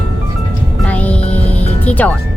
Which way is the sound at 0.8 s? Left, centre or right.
Centre.